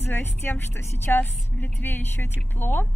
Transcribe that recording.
Пользуясь тем, что сейчас в Литве еще тепло,